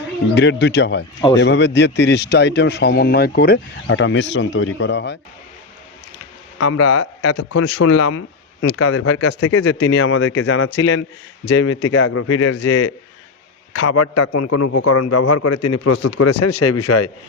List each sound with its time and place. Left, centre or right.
0.3 s a man's voice: left
6.6 s a man's voice: left
13.8 s a man's voice: left